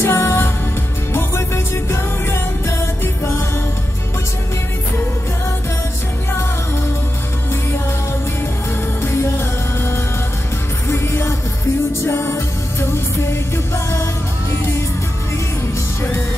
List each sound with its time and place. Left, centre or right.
0.0 s music: left
9.0 s music: left
10.9 s music: left